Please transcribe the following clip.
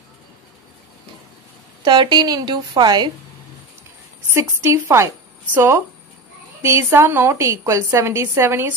13 into 5, 65. So these are not equal. 77 is